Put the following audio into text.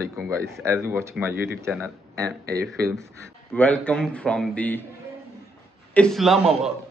Alaikum guys, as you watching my YouTube channel MA Films, welcome from the Islamabad.